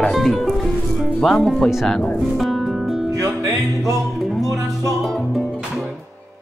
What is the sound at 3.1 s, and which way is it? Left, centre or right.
Music, right.